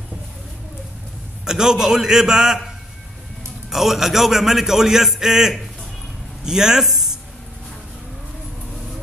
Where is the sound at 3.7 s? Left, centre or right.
Centre.